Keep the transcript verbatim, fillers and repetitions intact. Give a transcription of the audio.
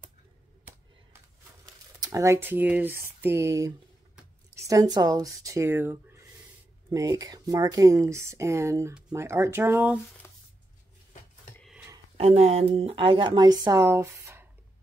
I like to use the stencils to make markings in my art journal. And then I got myself